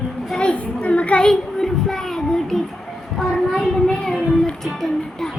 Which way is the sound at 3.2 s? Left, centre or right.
Centre.